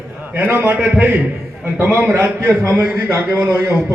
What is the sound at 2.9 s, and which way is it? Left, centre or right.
Speech, right.